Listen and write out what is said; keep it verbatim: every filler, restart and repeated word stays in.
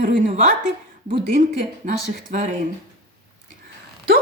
Руйнувати будинки наших тварин.